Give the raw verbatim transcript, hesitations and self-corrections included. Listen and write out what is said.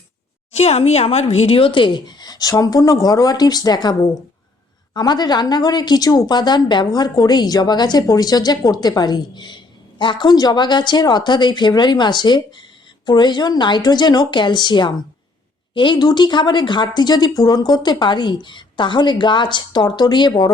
আজকে আমি আমার ভিডিওতে সম্পূর্ণ ঘরোয়া টিপস দেখাবো। আমাদের রান্নাঘরে কিছু উপাদান ব্যবহার করেই জবা গাছের পরিচর্যা করতে পারি। এখন জবা গাছের অর্থাৎ এই ফেব্রুয়ারি মাসে প্রয়োজন নাইট্রোজেন ও ক্যালসিয়াম। এই দুটি খাবারের ঘাটতি যদি পূরণ করতে পারি, তাহলে গাছ তরতরিয়ে বড়।